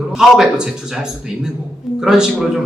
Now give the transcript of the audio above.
사업에 또 재투자할 수도 있는 거고, 그런 식으로 좀.